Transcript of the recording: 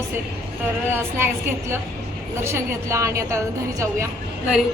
असेल तर स्नॅक्स घेतलं, दर्शन घेतलं आणि आता घरी जाऊया. घरी.